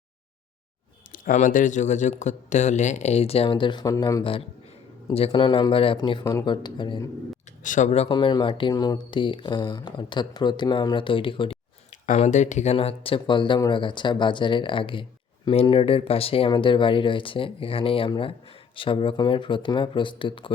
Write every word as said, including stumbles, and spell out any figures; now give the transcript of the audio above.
আমাদের যোগাযোগ করতে হলে এই যে আমাদের ফোন নাম্বার, যে কোনো নাম্বারে আপনি ফোন করতে পারেন। সব রকমের মাটির মূর্তি অর্থাৎ প্রতিমা আমরা তৈরি করি। আমাদের ঠিকানা হচ্ছে পলদা মুড়াগাছা বাজারের আগে, মেন রোডের পাশেই আমাদের বাড়ি রয়েছে। এখানেই আমরা সব রকমের প্রতিমা প্রস্তুত করি।